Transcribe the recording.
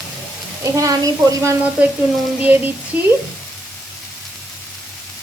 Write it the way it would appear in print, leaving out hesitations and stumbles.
এখানে আমি পরিমাণ মতো একটু নুন দিয়ে দিচ্ছি।